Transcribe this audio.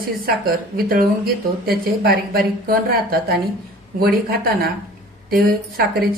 साखर वितळवून घेतो, त्याचे बारीक बारीक कण राहतात आणि वडी खाताना ते साखरेचे.